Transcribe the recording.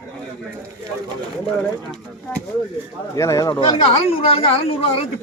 600 600 600.